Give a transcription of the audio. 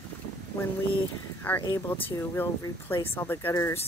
When we are able to, we'll replace all the gutters.